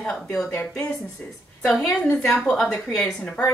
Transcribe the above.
Help build their businesses. So here's an example of the Creators University.